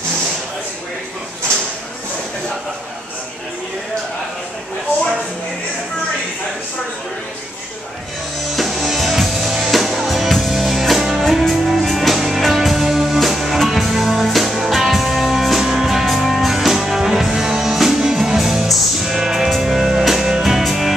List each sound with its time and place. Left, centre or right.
8.5 s music: centre